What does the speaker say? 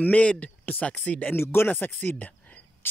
Made to succeed and you're gonna succeed.